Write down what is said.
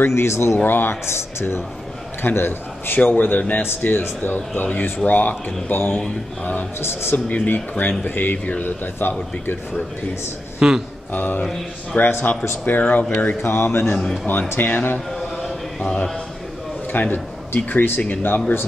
Bring these little rocks to kind of show where their nest is. They'll use rock and bone, just some unique wren behavior that I thought would be good for a piece. Grasshopper sparrow, very common in Montana, kind of decreasing in numbers.